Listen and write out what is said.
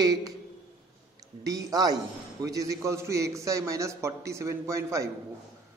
Take di, which is equals to xi minus 47.5.